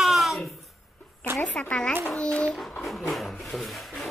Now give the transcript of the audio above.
Terus apa lagi?